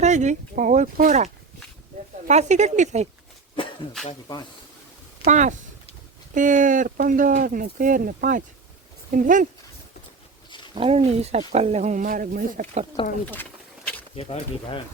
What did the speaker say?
થઈ ગઈ પણ હોય ફોરા. પાછી કેટલી થઈ? પાછી 5. 5, 13, 15 ને 13 ને 5 એમ છે ને. હાલો ને, હિસાબ કરી લે, હું માર્ગમાં હિસાબ કરતો આવી. એક અડધી ભાઈ.